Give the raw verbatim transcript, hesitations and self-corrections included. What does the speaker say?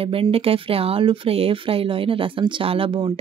బెండకాయ ఫ్రై, ఆలు ఫ్రై, ఏ ఫ్రైలో అయినా రసం చాలా బాగుంటుంది.